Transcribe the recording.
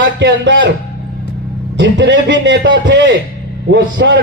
के अंदर जितने भी नेता थे वो सर।